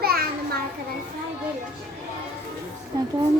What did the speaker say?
Beğendim arkadaşlar. Gelin. Nerede?